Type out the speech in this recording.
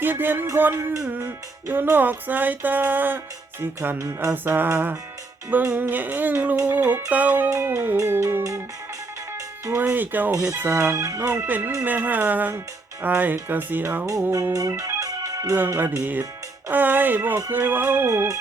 คิดเห็นคน อยู่นอกสายตา สิขันอาสา เบิ่งแยงลูกเต้า ช่วยเจ้าเฮ็ดสร้างน้องเป็นแม่ฮ้างอ้ายก็สิเอา เรื่องอดีตอ้ายบ่เคยเว้า